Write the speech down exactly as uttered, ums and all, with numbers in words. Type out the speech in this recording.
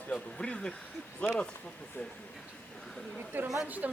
Свято. В різних зараз фотосесії. Віктор Романович там.